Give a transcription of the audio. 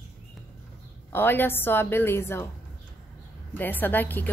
Olha só a beleza, ó. Dessa daqui que eu